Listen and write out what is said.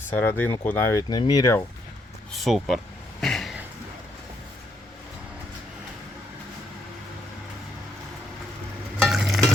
Серединку навіть не міряв. Супер.